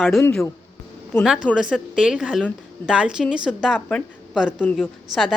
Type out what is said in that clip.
काढून घेऊ. पुन्हा थोडंसं तेल घालून दालचिनीसुद्धा आपण परतून घेऊ. साधारण.